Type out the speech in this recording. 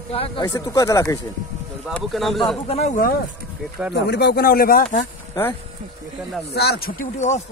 ऐसे तू कह देला कैसे? बाबू के नाम। बाबू का नाम हुआ तो हमारे बाबू का नाम ले बा। हैं? सार छोटी मोटी।